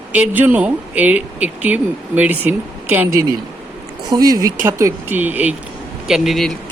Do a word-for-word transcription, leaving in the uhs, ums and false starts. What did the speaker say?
এর জন্য এর একটি মেডিসিন ক্যান্ডিনিল, খুবই বিখ্যাত একটি এই ক্যান্ডিনিল।